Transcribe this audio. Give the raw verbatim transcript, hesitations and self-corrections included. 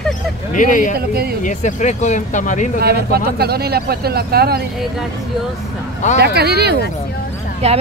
Mire, y, y, y ese fresco de tamarindo que A ver cuántos calones le ha puesto en la cara. Es gaseosa. Ah, ¿Ya casi dijo? Ya.